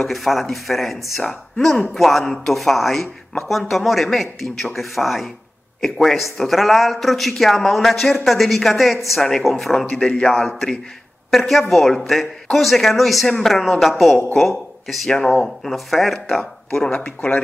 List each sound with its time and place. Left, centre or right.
0.1 s a woman's voice: centre
15.0 s speech: centre
15.4 s speech: centre
16.9 s speech: left